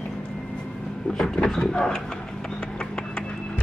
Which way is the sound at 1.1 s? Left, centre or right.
Centre.